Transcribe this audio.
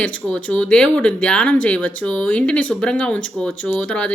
నేర్చుకోవచ్చు, దేవుడి ధ్యానం చేయవచ్చు, ఇంటిని శుభ్రంగా ఉంచుకోవచ్చు. తర్వాత.